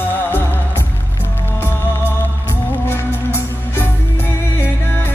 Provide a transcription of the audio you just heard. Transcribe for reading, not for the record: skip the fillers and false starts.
ขอบคุณ ที่ได้